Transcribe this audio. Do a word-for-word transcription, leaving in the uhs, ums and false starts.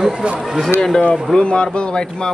This is and uh, blue marble, white marble.